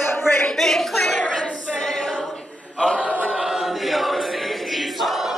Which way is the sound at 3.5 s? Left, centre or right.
Centre.